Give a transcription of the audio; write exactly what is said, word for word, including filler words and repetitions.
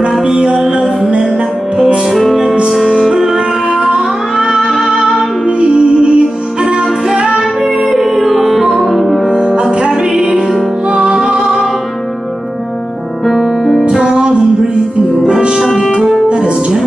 Wrap your lovely lamppost legs round me, and I'll carry you home, I'll carry you home. Tall and brave in your Welsh shall be caught that is generous.